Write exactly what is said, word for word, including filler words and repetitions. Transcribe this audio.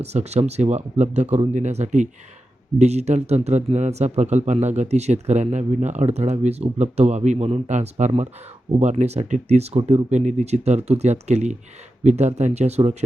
सक्षम सेवा उपलब्ध करून देण्यासाठी डिजिटल तंत्रज्ञानाचा प्रकल्पांना गती, शेतकऱ्यांना विनाअडथळा वीज उपलब्ध व्हावी म्हणून ट्रान्सफॉर्मर उभारणीसाठी तीस कोटी रुपये निधीची तरतूद यात केली. विद्यार्थ्यांच्या सुरक्षेसाठी.